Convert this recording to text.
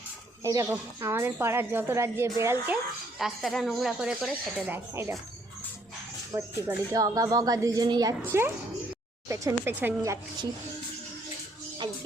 এই দেখো, আমাদের পাড়ার যত রাজ্যে বেড়ালকে রাস্তাটা নোংরা করে করে খেতে দেয়। এই দেখো, ভর্তি করে যে অগা বগা দুজনে যাচ্ছে, পেছন পেছন যাচ্ছি। আজকে।